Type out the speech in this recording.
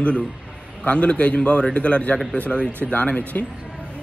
కందులు కేజీంబావు red colour jacket పీసులు ఇచ్చి దానం ఇచ్చి.